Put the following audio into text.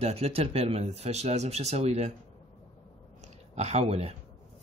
لتر per minute، فايش لازم شو أسوي له؟ احوله.